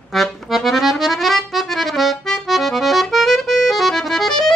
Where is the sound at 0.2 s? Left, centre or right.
Centre.